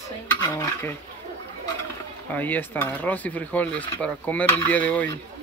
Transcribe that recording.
Sí. Ok. Ahí está, arroz y frijoles para comer el día de hoy.